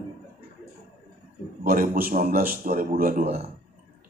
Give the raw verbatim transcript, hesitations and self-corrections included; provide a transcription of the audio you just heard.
dua ribu sembilan belas dua ribu dua puluh dua.